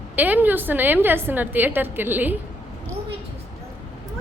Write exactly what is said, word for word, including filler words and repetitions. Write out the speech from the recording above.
ఏం చూస్తున్నారు, ఏం చేస్తున్నారు థియేటర్కి వెళ్ళి? మూవీ చూస్తాం.